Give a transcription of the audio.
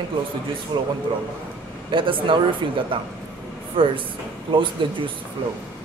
Close the juice flow control. Let us now refill the tank. First, close the juice flow.